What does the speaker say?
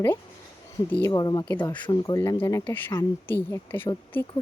দিয়ে বড় মাকে দর্শন করলাম, যেন একটা শান্তি, একটা সত্যি খুব।